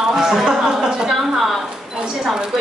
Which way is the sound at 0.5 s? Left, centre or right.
Centre.